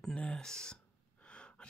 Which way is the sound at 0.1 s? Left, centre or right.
Centre.